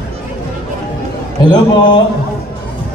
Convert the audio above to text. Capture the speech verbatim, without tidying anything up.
Hello po.